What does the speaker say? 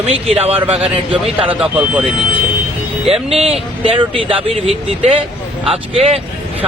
কি রাবার বাগানের জমি তারা দখল করে নিচ্ছে। এমনি 13টি দাবির ভিত্তিতে আজকে।